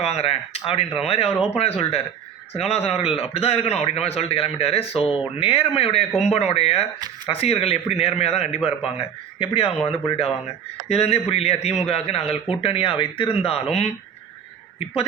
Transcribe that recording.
வாங்குறேன் அப்படின்ற மாதிரி அவர் ஓப்பனாக சொல்லிட்டார். ஸோ கமல்ஹாசன் அவர்கள் அப்படி தான் இருக்கணும் அப்படின்ற மாதிரி சொல்லிட்டு கிளம்பிட்டார். ஸோ நேர்மையுடைய கொம்பனுடைய ரசிகர்கள் எப்படி நேர்மையாக தான் கண்டிப்பாக இருப்பாங்க, எப்படி அவங்க வந்து புள்ளிட்டு ஆவாங்க? இதுலேருந்தே புரியலையா? திமுகவுக்கு நாங்கள் கூட்டணியாக வைத்திருந்தாலும் இப்போதைக்கு.